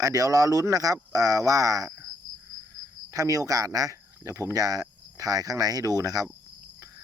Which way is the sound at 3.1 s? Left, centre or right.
Right.